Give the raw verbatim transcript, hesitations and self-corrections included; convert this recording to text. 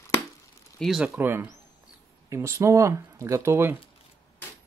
И закроем. И мы снова готовы.